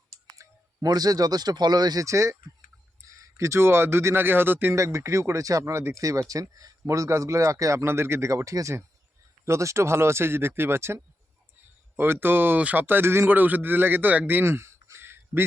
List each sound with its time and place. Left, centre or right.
0.3 s speech: right
4.7 s speech: right
7.9 s speech: right
8.3 s speech: right
11.9 s a man's voice: right
12.5 s speech: right
12.8 s a man's voice: right
14.5 s a sound: right